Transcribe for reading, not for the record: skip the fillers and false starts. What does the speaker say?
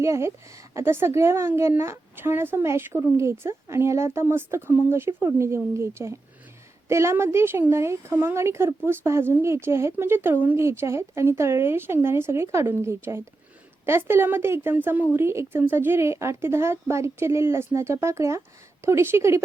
आहेत. आता सगळ्या वांग्यांना छान असं मॅश करून घ्यायचं आणि याला आता मस्त खमंग अशी फोडणी देऊन घ्यायची आहे. तेलामध्ये शेंगदाणे खमंग आणि खरपूस भाजून घ्यायचे आहेत, म्हणजे तळून घ्यायचे आहेत आणि तळलेले शेंगदाणे सगळे काढून घ्यायचे आहेत. त्याच तेलामध्ये 1 चमचा मोहरी, 1 चमचा जिरे, 8 ते 10 बारीक चिरलेल्या लसणाच्या पाकळ्या, थोडीशी कढी.